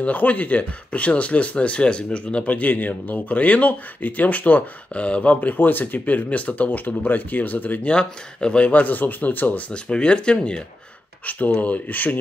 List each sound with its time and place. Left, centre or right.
0.0 s speech: left
7.9 s speech: centre
8.8 s speech: left
9.7 s speech: centre
11.2 s speech: left